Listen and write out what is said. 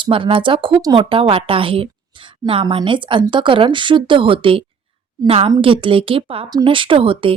स्मरणाचा खूप मोठा वाटा आहे. नामानेच अंतःकरण शुद्ध होते. नाम घेतले की पाप नष्ट होते.